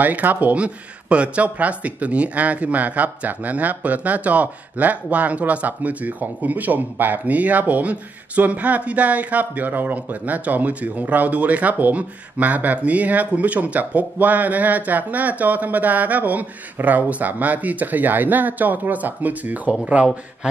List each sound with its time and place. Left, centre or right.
0.0 s speech: right